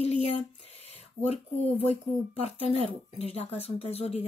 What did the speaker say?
Ori cu voi cu partenerul. Deci dacă sunteți zodii de